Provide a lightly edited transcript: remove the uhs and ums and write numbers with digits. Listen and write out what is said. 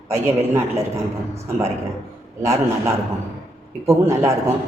பையன் வெளிநாட்டில் இருக்கான், இப்போ சம்பாதிக்கிறான். எல்லோரும் நல்லாயிருக்கோம், இப்போவும் நல்லாயிருக்கோம்.